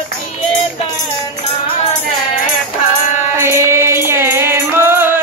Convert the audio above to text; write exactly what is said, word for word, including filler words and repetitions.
ये।